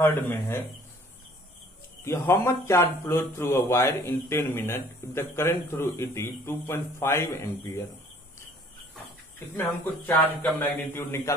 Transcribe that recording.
Third में है कि how much charge flow through a wire in 10 minute if the current through it is 2.5 ampere. इसमें हमको charge का मैग्नीट्यूड निकालना।